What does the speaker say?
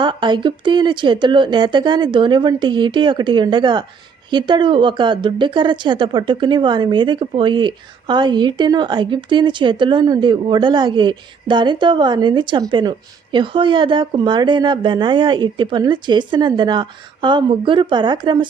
ఆ ఐగుప్తీయుని చేతిలో నేతగాని దోనె వంటి ఈటి ఒకటి ఉండగా, ఇతడు ఒక దుడ్డుకర్ర చేత పట్టుకుని వాని మీదకి పోయి ఆ ఈటెను ఐగుప్తీయుని చేతిలో నుండి ఊడలాగి దానితో వానిని చంపెను. యెహోయాదా కుమారుడైన బెనాయా ఇట్టి పనులు చేసినందున ఆ ముగ్గురు పరాక్రమ.